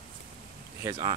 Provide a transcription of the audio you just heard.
His aunt.